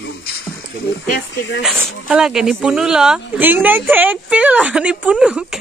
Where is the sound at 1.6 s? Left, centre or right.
Centre.